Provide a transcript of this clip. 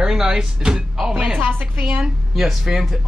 Very nice. Is it? Oh, man. Fantastic fan. Yes, fantastic.